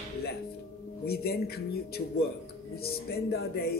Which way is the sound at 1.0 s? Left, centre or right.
Left.